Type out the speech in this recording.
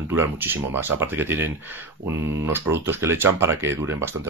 Duran muchísimo más. Aparte que tienen unos productos que le echan para que duren bastante.